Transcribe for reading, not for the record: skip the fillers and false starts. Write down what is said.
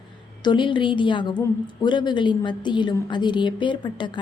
தொழில் ரீதியாகவும் உறவுகளின் மத்தியிலும் அது எப்பேற்பட்ட.